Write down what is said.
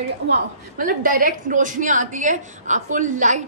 वाह, मतलब डायरेक्ट रोशनी आती है आपको, लाइट।